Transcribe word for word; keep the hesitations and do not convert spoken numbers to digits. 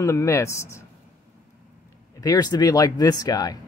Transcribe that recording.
The Mist appears to be like this guy.